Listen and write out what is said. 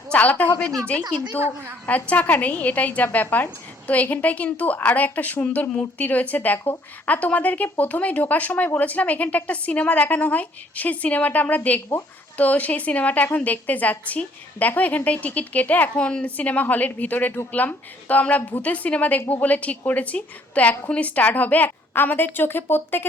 চালাতে হবে নিজেই, কিন্তু চাকা নেই, এটাই যা ব্যাপার। তো এখানটায় কিন্তু আরও একটা সুন্দর মূর্তি রয়েছে দেখো। আর তোমাদেরকে প্রথমেই ঢোকার সময় বলেছিলাম এখানটা একটা সিনেমা দেখানো হয়, সেই সিনেমাটা আমরা দেখব। তো সেই সিনেমাটা এখন দেখতে যাচ্ছি। দেখো এখানটায় টিকিট কেটে এখন সিনেমা হলের ভিতরে ঢুকলাম। তো আমরা ভূতের সিনেমা দেখবো বলে ঠিক করেছি, তো এক্ষুনি স্টার্ট হবে। আমাদের চোখে প্রত্যেকে।